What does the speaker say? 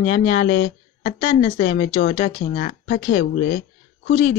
များများလဲအသက်20မကျော်တတ်ခင်ကဖတ်ခဲ့ဖူးတယ်။ခုထိ။